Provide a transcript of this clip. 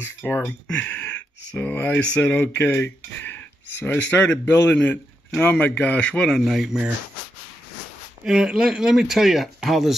For him. So I said, okay. So I started building it. And oh my gosh, what a nightmare. And let me tell you how this